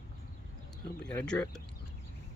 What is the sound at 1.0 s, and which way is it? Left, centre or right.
Speech, centre.